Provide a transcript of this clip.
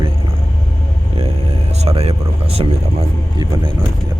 사라예보로 갔습니다만 이번에는.